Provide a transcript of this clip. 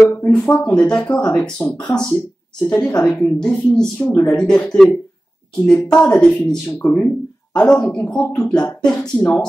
Une fois qu'on est d'accord avec son principe, c'est-à-dire avec une définition de la liberté qui n'est pas la définition commune, alors on comprend toute la pertinence.